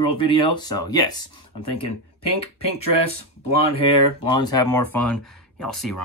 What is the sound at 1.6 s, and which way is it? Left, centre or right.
Speech, left.